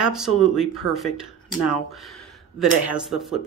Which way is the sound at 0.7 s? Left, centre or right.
Left.